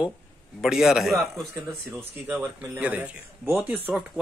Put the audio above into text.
बढ़िया रहेगा। आपको इसके अंदर सिरोस्की का वर्क मिलने वाला है, बहुत ही सॉफ्ट।